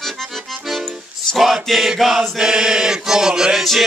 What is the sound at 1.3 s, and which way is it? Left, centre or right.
Chant, centre.